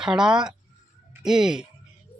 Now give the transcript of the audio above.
खड़ा ए।